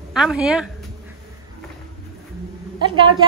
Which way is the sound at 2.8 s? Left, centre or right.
Centre.